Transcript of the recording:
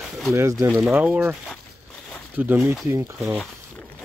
Less than an hour to the meeting of